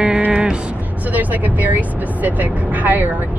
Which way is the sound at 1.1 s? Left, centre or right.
Right.